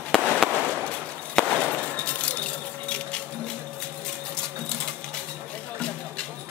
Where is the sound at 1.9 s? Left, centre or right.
Left.